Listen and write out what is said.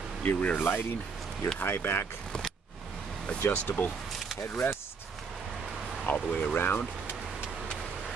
Your rear lighting, your high back adjustable headrest all the way around.